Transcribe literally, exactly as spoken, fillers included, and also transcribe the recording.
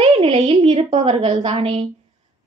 நிலையில் இருப்பவர்கள்தானே.